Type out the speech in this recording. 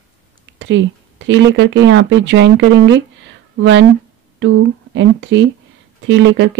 3 3 लेकर के यहाँ पे ज्वाइन करेंगे, 1 2 एंड 3, 3 लेकर के।